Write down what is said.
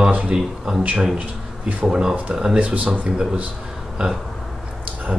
Largely unchanged before and after, and this was something that was